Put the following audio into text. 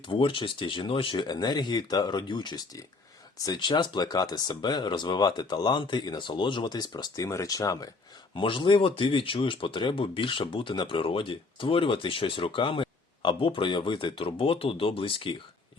Творчості, жіночої енергії та родючості. Це час плекати себе, розвивати таланти і насолоджуватись простими речами. Можливо, ти відчуєш потребу більше бути на природі, створювати щось руками або проявити турботу до близьких.